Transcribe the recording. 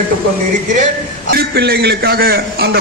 கேட்டுக்கொண்டு இருக்கிறேன். பிள்ளைங்களுக்காக அந்த.